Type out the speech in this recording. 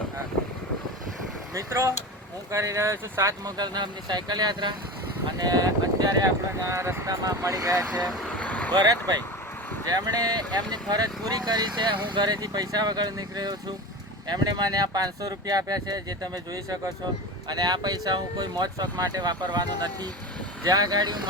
મિત્રો, હું કરી રહ્યો છું સાત મોગલ નામની સાયકલ યાત્રા અને અત્યારે આપણને આ રસ્તામાં મળી ગયા છે ભરતભાઈ, જેમણે એમની ફરજ પૂરી કરી છે. હું ઘરેથી પૈસા વગર નીકળ્યો છું. એમણે મને આ 500 રૂપિયા આપ્યા છે, જે તમે જોઈ શકો છો. અને આ પૈસા હું કોઈ મોજ શોખ માટે વાપરવાનો નથી. જ્યાં ગાડી હું.